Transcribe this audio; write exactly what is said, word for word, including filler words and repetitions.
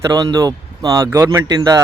ಥರ ಒಂದು ಗೌರ್ಮೆಂಟಿಂದ.